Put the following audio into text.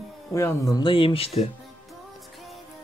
Uyandığımda yemişti.